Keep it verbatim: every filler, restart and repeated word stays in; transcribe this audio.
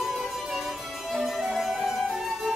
(no speech)